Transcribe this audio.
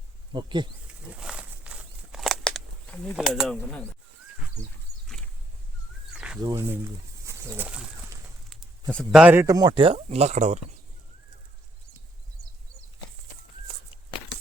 Okay. जवळ नाही, असं डायरेक्ट मोठ्या लाकडावर.